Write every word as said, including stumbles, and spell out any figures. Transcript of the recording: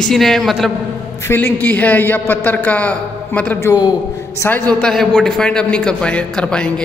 किसी ने मतलब फिलिंग की है या पत्थर का मतलब जो साइज़ होता है वो डिफाइंड अब नहीं कर पाए कर पाएंगे।